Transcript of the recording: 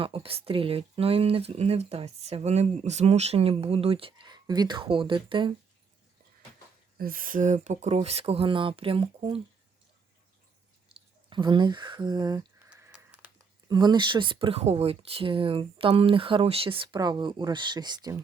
Обстрілюють, але їм не вдасться. Вони змушені будуть відходити з Покровського напрямку. Вони щось приховують. Там нехороші справи у рашистів.